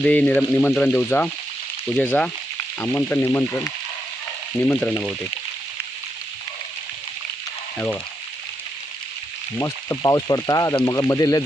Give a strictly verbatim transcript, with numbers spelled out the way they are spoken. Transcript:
निरम निमंत्रण देऊचा पूजेचा आमंत्रण निमंत्रण निमंत्रण आहे बहुतेक. हे बघा, मस्त पाऊस पडता आता. मग मध्ये लय.